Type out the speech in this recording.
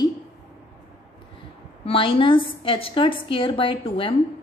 Minus h cut square by 2m.